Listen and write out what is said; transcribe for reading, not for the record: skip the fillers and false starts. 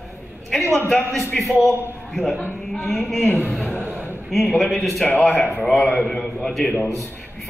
Anyone done this before? You're like, mm-mm. Well, let me just tell you, I have, all right? I did. I was